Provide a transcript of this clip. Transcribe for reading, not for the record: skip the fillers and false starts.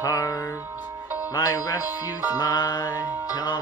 Heart, my refuge, my